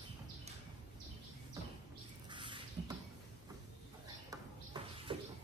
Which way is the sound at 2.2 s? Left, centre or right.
Centre.